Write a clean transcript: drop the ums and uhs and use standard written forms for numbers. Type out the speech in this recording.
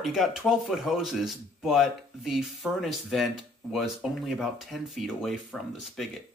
You got 12-foot hoses, but the furnace vent was only about 10 feet away from the spigot.